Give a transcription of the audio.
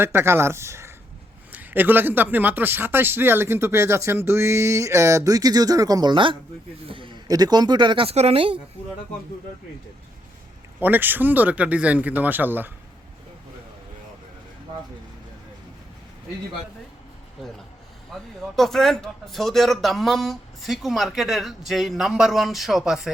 একটা কালার, এগুলা কিন্তু আপনি মাত্র 27 রিয়ালে কিন্তু পেয়ে যাচ্ছেন। 2 কেজি ওজনের কম্বল না? 2 কেজি ওজনের। এটি কম্পিউটারে কাজ করা নেই? হ্যাঁ, পুরোটা কম্পিউটার প্রিন্টেড। অনেক সুন্দর একটা ডিজাইন কিন্তু মাশাআল্লাহ। তো ফ্রেন্ড, সৌদি আরব দাম্মাম সিকু মার্কেটের যেই নাম্বার 1 শপ আছে।